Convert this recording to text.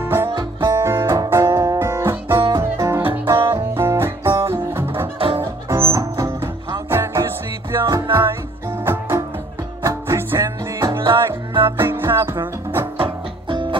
How can you sleep your night, pretending like nothing happened?